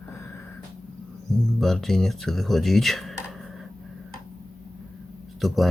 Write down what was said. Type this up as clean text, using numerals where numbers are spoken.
Bardziej nie chce wychodzić. Stopa.